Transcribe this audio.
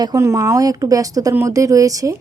এখন মাও একটু ব্যস্ততার মধ্যেই রয়েছে।